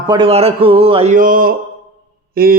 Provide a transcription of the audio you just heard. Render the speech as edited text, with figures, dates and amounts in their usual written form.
అప్పటి వరకు అయ్యో ఈ